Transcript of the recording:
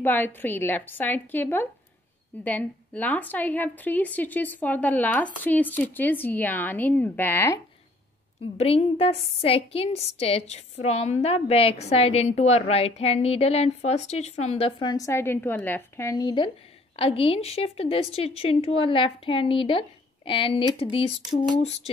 By 3 left side cable. Then last I have 3 stitches. For the last 3 stitches, yarn in back, bring the second stitch from the back side into a right hand needle and first stitch from the front side into a left hand needle. Again shift this stitch into a left hand needle and knit these 2 stitches.